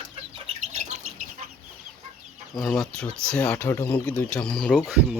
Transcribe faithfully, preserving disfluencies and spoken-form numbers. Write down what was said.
আমার মাত্র হচ্ছে আঠারোটা মুরগি, দুইটা মোরগ।